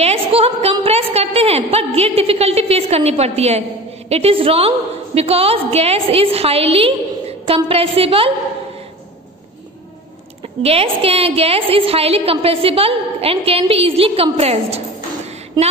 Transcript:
Gas को हम compress करते हैं पर great difficulty face करनी पड़ती है। It is wrong because gas is highly compressible. Gas is highly compressible and can be easily compressed.